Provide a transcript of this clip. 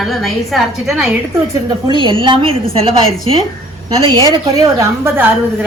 நல்லா நைஸாக அரைச்சிட்டேன். நான் எடுத்து வச்சிருந்த புளி எல்லாமே இதுக்கு செலவாயிருச்சு. நல்லா ஏறக்குறைய ஒரு 50-60.